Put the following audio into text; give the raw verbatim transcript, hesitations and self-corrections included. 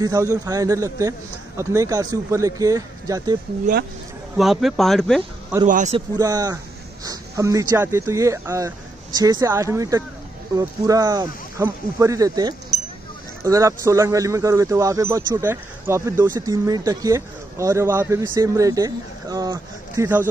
Three thousand five hundred लगते हैं। अपने कार से ऊपर लेके जाते हैं पूरा वहाँ पे पहाड़ पे, और वहाँ से पूरा हम नीचे आते हैं। तो ये छः से आठ मिनट तक पूरा हम ऊपर ही रहते हैं। अगर आप सोलांग वैली में करोगे तो वहाँ पे बहुत छोटा है, वहाँ पे दो से तीन मिनट तक ही है और वहाँ पे भी सेम रेट है, थ्री थाउजेंड।